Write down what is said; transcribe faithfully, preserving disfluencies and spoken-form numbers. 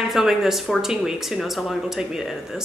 I'm filming this fourteen weeks. Who knows how long it'll take me to edit this.